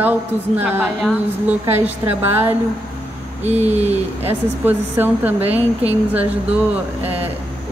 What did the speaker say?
Altos nos locais de trabalho. E essa exposição também, quem nos ajudou é